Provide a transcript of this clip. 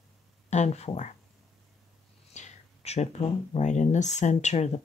and 4. Triple right in the center, the